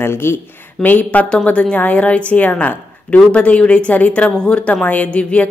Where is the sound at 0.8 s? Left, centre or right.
Left.